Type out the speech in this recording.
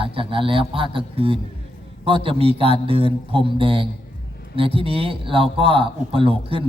ลังจากนั้นแล้วภาคกลางคืน ก็จะมีการเดินพรมแดง ในที่นี้เราก็อุปโลกขึ้น